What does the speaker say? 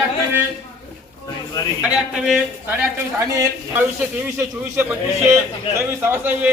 28, 28.5, 28.5 Anil, 2200, 2300, 2400, 2500, 26, 26.25.